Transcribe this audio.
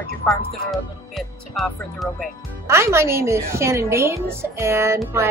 Farms that are a little bit further away. Hi, my name is Shannon Baines, and my